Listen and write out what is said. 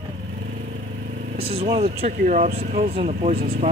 This is one of the trickier obstacles in the poison spider.